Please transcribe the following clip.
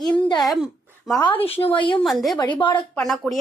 இந்த மகாவிஷ்ணுவையும் வந்து வழிபாடு பண்ணக்கூடிய.